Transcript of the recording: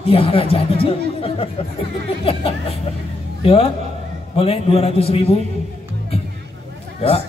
Ya nggak jadi juga. Ya, boleh 200.000. Ya.